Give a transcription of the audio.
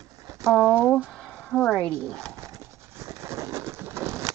Alrighty.